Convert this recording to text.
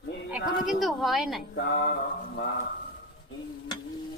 এখনো কিন্তু হয় নাই।